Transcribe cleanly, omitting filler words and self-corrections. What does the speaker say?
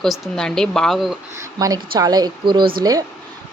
వస్తుందండి. బాగా మనకి చాలా ఎక్కువ రోజులే.